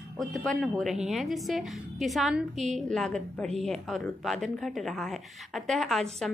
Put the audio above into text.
उत्पन्न हो रही हैं, जिससे किसान की लागत बढ़ी है और उत्पादन घट रहा है। अतः आज समय।